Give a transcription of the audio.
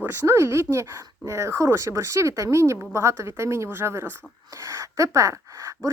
Борщ. Ну і літні хороші борщі, вітамінні, бо багато вітамінів вже виросло. Тепер.